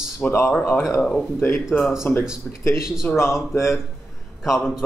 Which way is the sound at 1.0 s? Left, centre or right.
Centre.